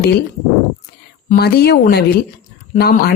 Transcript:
மதிய உணவில் நாம்.